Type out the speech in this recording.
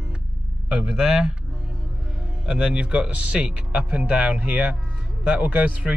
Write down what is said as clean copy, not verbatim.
over there, and then you've got a seek up and down here. That will go through.